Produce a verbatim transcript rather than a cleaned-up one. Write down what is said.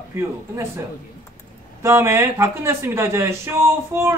View 끝냈어요. 그 다음에 다 끝냈습니다. 이제 show full.